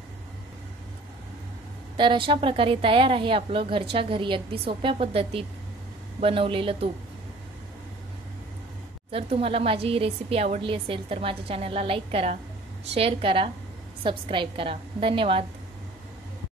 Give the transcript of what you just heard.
तर अशा प्रकारे तयार आहे आपलं घरच्या घरी अगदी सोप्या पद्धतीत बनवलेलं तूप. जर तुम्हाला माझी ही रेसिपी आवडली असेल तर माझ्या चॅनलला लाईक करा, शेअर करा, सबस्क्राईब करा. धन्यवाद.